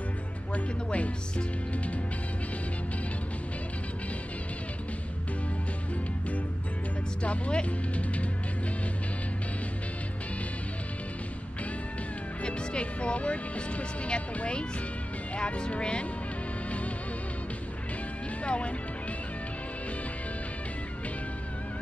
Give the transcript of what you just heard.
Working the waist. Let's double it. Hips stay forward. You're just twisting at the waist. Abs are in. Keep going.